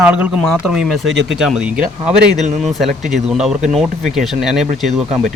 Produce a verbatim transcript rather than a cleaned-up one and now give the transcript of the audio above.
ആളുകൾക്ക് മാത്രം ഈ മെസ്സേജ് എത്തിച്ചാൽ മതിയെങ്കിൽ അവരെ ഇതിൽ നിന്ന് സെലക്ട് ചെയ്തുകൊണ്ട് അവർക്ക് നോട്ടിഫിക്കേഷൻ എനേബിൾ ചെയ്ത് വെക്കാൻ പറ്റും.